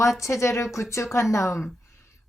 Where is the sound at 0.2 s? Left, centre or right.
Left.